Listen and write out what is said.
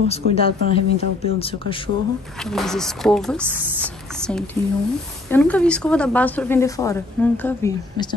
Cuidado pra não arrebentar o pelo do seu cachorro. Algumas escovas, 101. Eu nunca vi escova da base pra vender fora. Nunca vi. Mas tem